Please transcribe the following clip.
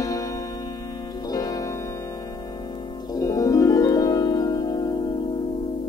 (no speech)